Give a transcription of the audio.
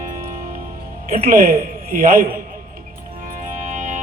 એટલે એ આવ્યો.